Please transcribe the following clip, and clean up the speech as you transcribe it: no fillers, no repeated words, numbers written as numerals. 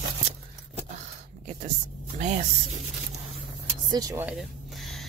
Get this mess situated.